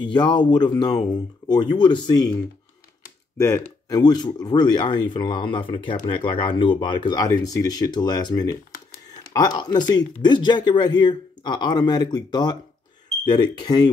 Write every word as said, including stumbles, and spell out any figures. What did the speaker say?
Y'all would have known, or you would have seen that, and which really, I ain't finna lie, I'm not finna cap and act like I knew about it because I didn't see the shit till last minute. I now see this jacket right here, I automatically thought that it came.